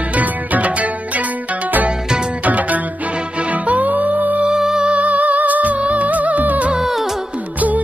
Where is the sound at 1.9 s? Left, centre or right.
Right.